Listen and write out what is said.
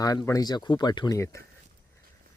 लहानपणीच्या खूप आठवणी आहेत.